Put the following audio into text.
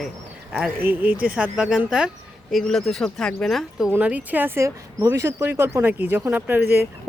আর এই যে ছাদ বাগান তার, এগুলো তো সব থাকবে না। তো ওনার ইচ্ছে আছে, ভবিষ্যৎ পরিকল্পনা কি, যখন আপনার যে